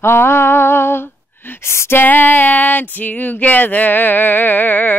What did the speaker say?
All stand together.